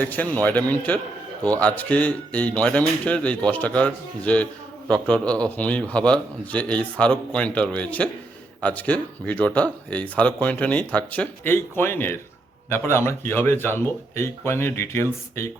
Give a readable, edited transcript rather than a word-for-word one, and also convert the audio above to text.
দেখছেন নয়ডা মিন্টের। তো আজকে এই নয়ডা মিন্টের এই 10 টাকার যে ডক্টর হোমি ভাবা যে এই স্মারক কয়েনটা রয়েছে, আজকে ভিডিওটা এই স্মারক কয়েনটা নিয়েই থাকছে। এই কয়েনের ব্যাপারে আমরা কীভাবে জানবো, এই কয়েনের ডিটেলস, এই